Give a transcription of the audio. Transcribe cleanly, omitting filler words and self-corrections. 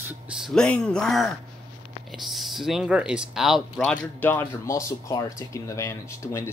Slinger. And Slinger is out. Roger Dodger, Muscle Car, taking the advantage to win this.